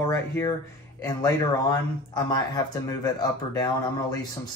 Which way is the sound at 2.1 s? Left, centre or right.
Centre.